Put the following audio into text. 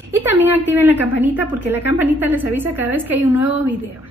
Y también activen la campanita porque la campanita les avisa cada vez que hay un nuevo video.